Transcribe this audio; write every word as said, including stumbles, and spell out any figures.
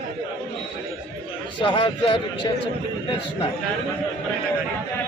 सहा हजार रिक्षाचं फिटनेस नाही.